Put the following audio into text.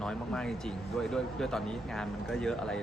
น้อยมากๆจริงๆด้วยตอนนี้งานมันก็เยอะอะไร